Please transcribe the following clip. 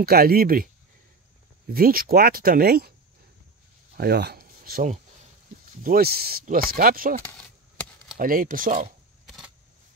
Um calibre 24 também. Aí, ó, são duas cápsulas. Olha aí, pessoal.